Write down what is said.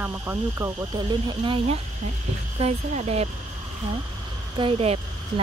Mà có nhu cầu có thể liên hệ ngay nhé. Đấy, cây rất là đẹp. Đó, cây đẹp.